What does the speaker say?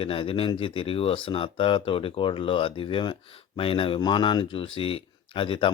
నది నుంచి తిరిగి వస్తున్న అత్త తోడికోడలు ఆ దివ్యమైన విమానాన్ని చూసి అది తమ.